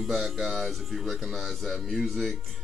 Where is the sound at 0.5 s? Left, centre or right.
Centre.